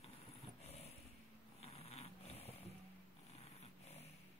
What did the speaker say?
(no speech)